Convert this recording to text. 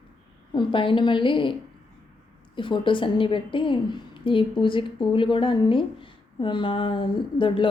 పైన మళ్ళీ ఈ ఫొటోస్ అన్నీ పెట్టి ఈ పూజకి పువ్వులు కూడా అన్నీ మా దొడ్లో.